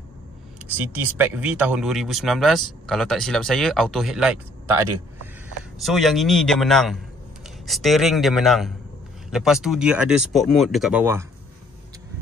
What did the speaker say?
City Spec V tahun 2019, kalau tak silap saya auto headlight tak ada. So yang ini dia menang. Steering dia menang. Lepas tu dia ada sport mode dekat bawah.